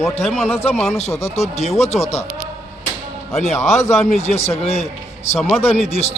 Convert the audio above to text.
मोठ्या मनाचा माणूस होता, तो देवच होता. आणि आज आम्ही जे सगळे समाधानी दिसतो.